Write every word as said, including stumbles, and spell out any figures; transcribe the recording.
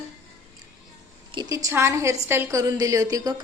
किती छान हेअरस्टाईल करून दिली होती ग.